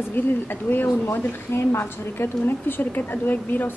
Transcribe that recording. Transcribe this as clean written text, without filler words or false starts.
تسجيل الأدوية والمواد الخام مع الشركات، وهناك في شركات أدوية كبيرة.